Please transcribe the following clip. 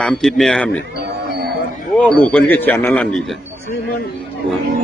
ามติดแม่ครับนี่ โอ้ ลูกเพิ่นก็แขนนั่นๆ ดีจ้ะ 40,000